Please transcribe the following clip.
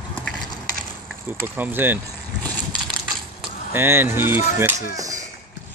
Cooper comes in. And he misses.